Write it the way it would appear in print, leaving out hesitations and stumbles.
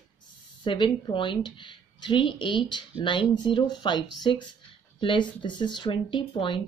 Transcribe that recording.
7.389056 plus this is 20.